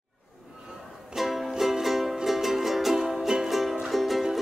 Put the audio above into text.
(no speech)